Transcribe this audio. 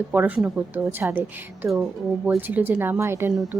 পড়াশুনো করতো ছাদে। তো ও বলছিল যে না মা, এটা নতুন।